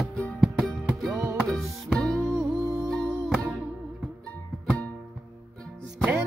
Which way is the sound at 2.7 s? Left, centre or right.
Right.